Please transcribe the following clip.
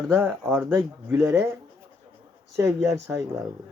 Arda Güler'e sevgiler, saygılar.